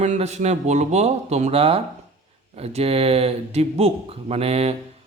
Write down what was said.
রেকমেন্ডেশনে বলবো তোমরা যে ডিবুক মানে।